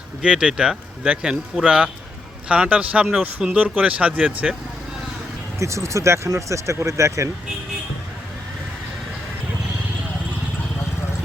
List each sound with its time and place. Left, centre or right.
0.2 s speech: centre
5.5 s speech: right